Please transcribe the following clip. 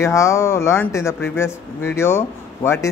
We have learnt in the previous video what is